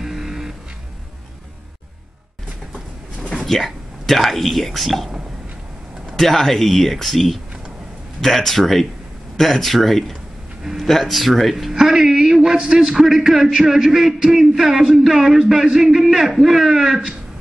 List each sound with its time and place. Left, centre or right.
0.0 s music: centre
3.3 s speech: centre
6.1 s speech: centre
11.7 s speech: centre